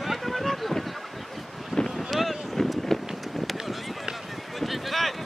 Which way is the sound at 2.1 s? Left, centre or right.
Centre.